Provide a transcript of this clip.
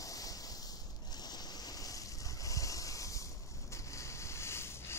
(no speech)